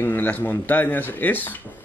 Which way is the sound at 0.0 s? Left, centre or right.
Left.